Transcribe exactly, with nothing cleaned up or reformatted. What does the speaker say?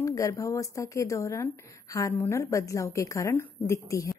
गर्भावस्था के दौरान हार्मोनल बदलाव के कारण दिखती है।